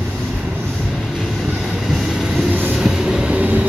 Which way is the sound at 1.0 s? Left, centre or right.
Centre.